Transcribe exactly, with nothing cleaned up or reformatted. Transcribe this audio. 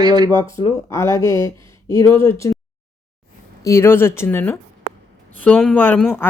పిల్లల బాక్సులు. అలాగే ఈరోజు వచ్చింది ఈరోజు వచ్చిందను సోమవారము.